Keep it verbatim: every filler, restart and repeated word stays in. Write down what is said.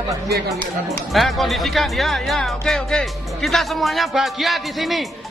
Nah, kondisikan ya, ya, oke, oke. Kita semuanya bahagia di sini.